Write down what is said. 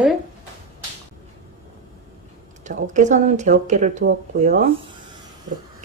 자, 어깨선은 제 어깨를 두었고요. 이렇게.